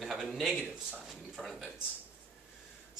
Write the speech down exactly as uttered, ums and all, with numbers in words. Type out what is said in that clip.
to have a negative sign in front of it.